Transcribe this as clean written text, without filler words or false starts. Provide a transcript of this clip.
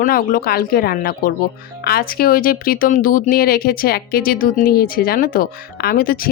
না, ওগুলো কালকে রান্না করব। আজকে ওই যে প্রীতম দুধ নিয়ে রেখেছে, 1 কেজি দুধ নিয়েছে জানো তো। আমি তো।